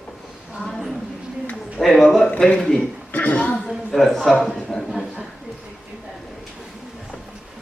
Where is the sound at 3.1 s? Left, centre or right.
Left.